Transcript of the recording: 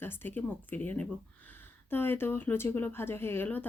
কাছ থেকে মুখ ফিরিয়ে নেব। তো এই তো লুচিগুলো ভাজা হয়ে গেল।